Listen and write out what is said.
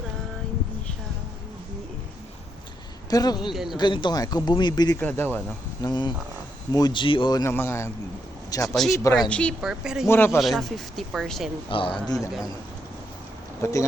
Hindi siya, hindi eh. Pero Hindi ganon. Ganito nga, kung bumibili ka daw ano, ng Muji o ng mga Japanese Cheaper, brand. Cheaper, pero hindi Mura pa rin. siya 50% na Oo, hindi naman. ganon. Pati nga.